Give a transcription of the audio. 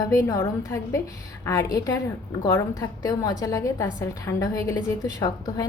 নরম থাকবে। আর এটার গরম থাকতেও মজা লাগে, তাছাড়া ঠান্ডা হয়ে গেলে যেহেতু শক্ত হয়।